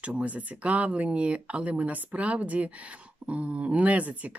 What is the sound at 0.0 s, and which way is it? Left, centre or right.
Speech, right.